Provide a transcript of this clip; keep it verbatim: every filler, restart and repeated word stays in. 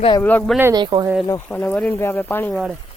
ભાઈ બ્લોગ બનાવી નાખ્યો છે એનો, અને વરુણભાઈ આપણે પાણી વાળે.